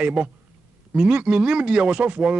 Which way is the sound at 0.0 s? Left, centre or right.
Centre.